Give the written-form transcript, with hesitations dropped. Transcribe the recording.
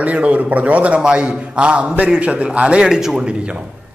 പള്ളിയുടെ ഒരു പ്രചോദനമായി ആ അന്തരീക്ഷത്തിൽ അലയടിച്ചുകൊണ്ടിരിക്കണം.